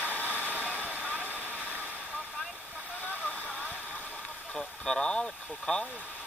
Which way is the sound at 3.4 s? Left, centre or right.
Left.